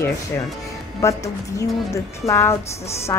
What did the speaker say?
Here soon. But the view, the clouds, the